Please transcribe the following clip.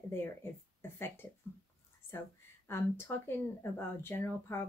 They're effective. So I'm talking about general power.